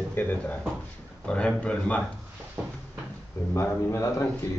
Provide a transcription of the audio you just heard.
Que te trae. Por ejemplo, el mar. El mar a mí me da tranquilidad.